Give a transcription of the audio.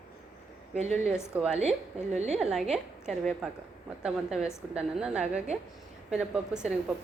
వెల్లుల్లి వేసుకోవాలి. వెల్లుల్లి అలాగే కరివేపాకు మొత్తం అంతా వేసుకుంటాను. అలాగే మినపప్పు శనగపప్పు.